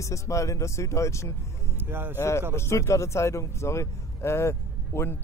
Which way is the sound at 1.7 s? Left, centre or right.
Right.